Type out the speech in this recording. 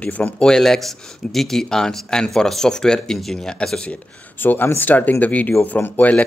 From OLX, GeekyAnts, and for a software engineer associate. So I'm starting the video from OLX.